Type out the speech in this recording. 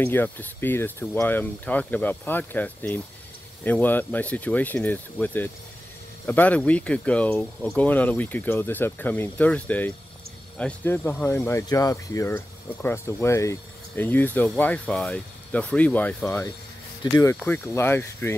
Bring you up to speed as to why I'm talking about podcasting and what my situation is with it. About a week ago, or going on a week ago, this upcoming Thursday, I stood behind my job here across the way and used the Wi-Fi, the free Wi-Fi, to do a quick live stream.